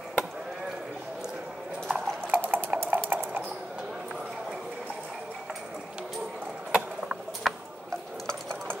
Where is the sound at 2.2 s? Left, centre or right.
Right.